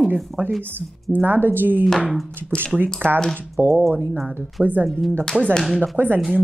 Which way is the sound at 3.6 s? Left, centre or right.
Right.